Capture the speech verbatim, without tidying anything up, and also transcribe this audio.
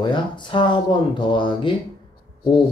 뭐야? 사 번 더하기 오.